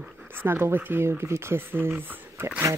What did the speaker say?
Snuggle with you, give you kisses, get ready.